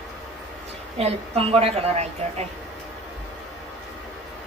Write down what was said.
അല്പം കൂടെ കളറായിക്കോട്ടെ.